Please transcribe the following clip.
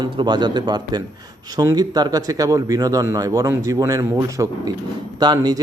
বাজাতে পারতেন। সঙ্গীত তার কাছে কেবল বিনোদন নয়, বরং জীবনের মূল শক্তি। তার নিজের।